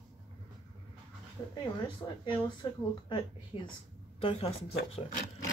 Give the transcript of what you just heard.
But anyways, yeah, let's take a look at his diecast himself. So.